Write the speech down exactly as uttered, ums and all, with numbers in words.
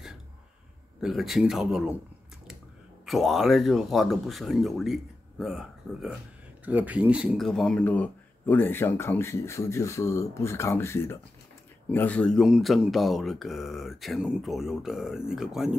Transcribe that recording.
这个清朝的龙，爪呢就画的不是很有力，是吧？这个这个平行各方面都有点像康熙，实际是不是康熙的，应该是雍正到那个乾隆左右的一个观音。